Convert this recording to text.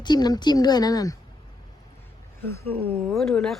จิ้มน้ำจิ้มด้วยนะนั่น โอ้โห ดูนะคะ